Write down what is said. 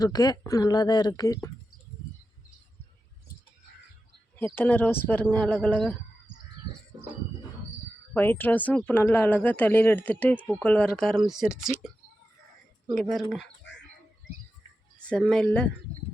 இருக்குது, நல்லா தான் இருக்குது. எத்தனை ரோஸ் பாருங்கள், அழகழகாக. ஒயிட் ரோஸும் இப்போ நல்லா அழகாக தளிர் எடுத்துகிட்டு பூக்கள் வரக்க ஆரம்பிச்சிருச்சு. இங்கே பாருங்கள், செம்ம இல்லை.